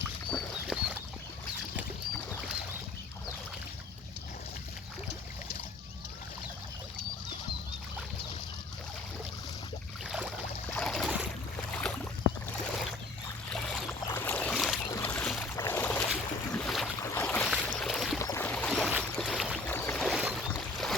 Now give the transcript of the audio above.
(no speech)